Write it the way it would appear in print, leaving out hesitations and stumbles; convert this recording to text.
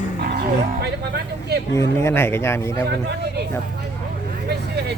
นี่ ยื่นเงินให้กันอย่างนี้นะเพิ่นครับ